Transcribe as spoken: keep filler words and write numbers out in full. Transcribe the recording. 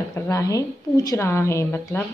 कर रहा है, पूछ रहा है, मतलब।